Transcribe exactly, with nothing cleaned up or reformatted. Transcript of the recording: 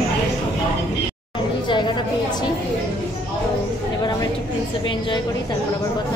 এই জায়গাটা পেয়েছি, তো এবার আমরা একটু প্রিন্সেপে এনজয় করি, তারপর আবার কথা।